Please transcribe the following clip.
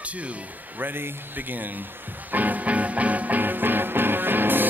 2, ready, begin.